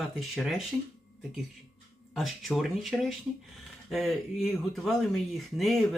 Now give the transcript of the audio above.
З черешень, таких аж чорні черешні. І готували ми їх не.